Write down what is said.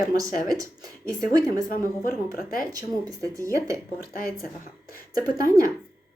Ярмошевич, і сьогодні ми з вами говоримо про те, чому після дієти повертається вага. Це питання.